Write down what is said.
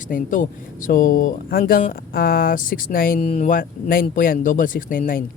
692. So hanggang 699 po yan, double 699.